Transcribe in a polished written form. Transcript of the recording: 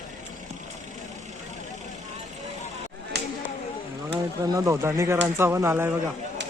बघा मित्रांनो, धोदानीकरांचा पण आलाय बघा.